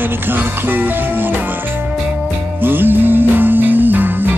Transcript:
Any kind of clothes you wanna wear.